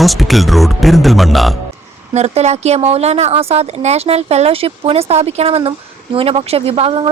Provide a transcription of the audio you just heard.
Hospital road, Perinthalmanna. നിർത്തലാക്കിയ Maulana Azad national fellowship പുനഃസ്ഥാപിക്കണമെന്നും ന്യൂനപക്ഷ വിഭാഗങ്ങളുടെ.